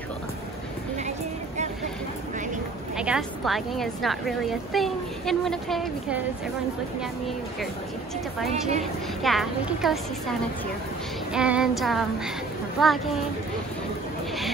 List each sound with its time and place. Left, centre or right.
3.0 s a woman's voice: centre
8.5 s a woman's voice: centre
9.2 s a woman's voice: centre
11.3 s a woman's voice: centre